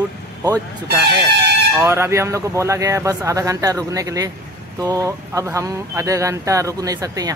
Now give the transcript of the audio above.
हो चुका है और अभी हम लोग को बोला गया है बस आधा घंटा रुकने के लिए, तो अब हम आधा घंटा रुक नहीं सकते।